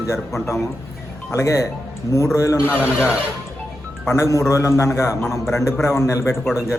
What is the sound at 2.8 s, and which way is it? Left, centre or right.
Speech, left.